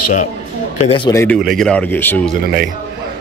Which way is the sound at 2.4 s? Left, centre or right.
Right.